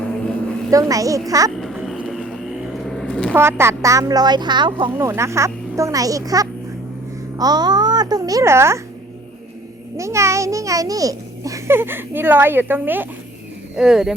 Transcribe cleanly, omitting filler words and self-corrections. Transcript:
ตรงไหนอีกครับ พอตัดตามรอยเท้าของหนูนะครับ ตรงไหนอีกครับ อ๋อ ตรงนี้เหรอ นี่ไง นี่ไง นี่ นี่รอยอยู่ตรงนี้ เออเดี๋ยว